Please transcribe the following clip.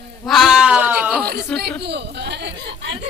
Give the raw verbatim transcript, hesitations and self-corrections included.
Wow. ತೋರಿಸ್ಬೇಕು.